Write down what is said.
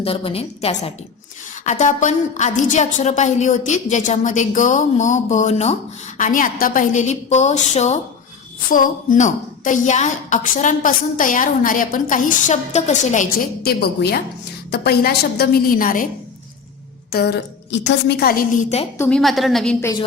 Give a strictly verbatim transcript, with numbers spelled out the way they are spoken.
बनेल त्यासाठी. आता आपण आधी जी अक्षरं पाहिली होती, ज्याच्यामध्ये ग, म, भ, न आणि आता पाहिलेली प, श, फ, न, तर या अक्षरांपासून तयार होणारे आपण काही शब्द कसे लिहायचे ते बघूया. तर पहिला शब्द मी लिहिणार आहे, तर इथंच मी खाली लिहित आहे, तुम्ही मात्र नवीन पेजवर.